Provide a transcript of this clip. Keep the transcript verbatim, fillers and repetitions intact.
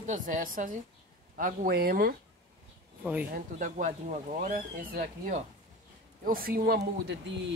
Todas essas, aguemos. Foi. Tá tudo aguadinho agora. Esses aqui, ó. Eu fiz uma muda de...